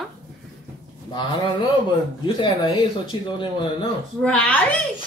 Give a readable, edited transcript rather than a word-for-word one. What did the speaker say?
I don't know, but you said Anaí, so she's the only one that knows. Right?